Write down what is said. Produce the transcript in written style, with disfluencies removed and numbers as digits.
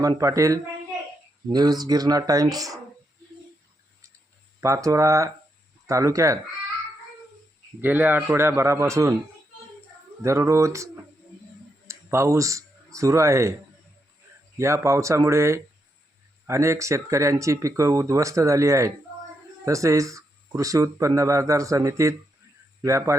Patil, news Girnar times. Pachora तालुक्यात गेल्या आठवड्याभरापासून दररोज पाऊस सुरू आहे. या पावसामुळे अनेक शेतकऱ्यांची पिकं उद्ध्वस्त झाली आहेत. तसेच कृषी उत्पन्न बाजार समितीत व्यापारी.